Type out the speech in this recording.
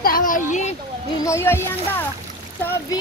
Estaba allí y no, yo ahí andaba. Estaba.